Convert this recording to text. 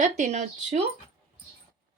తినొచ్చు.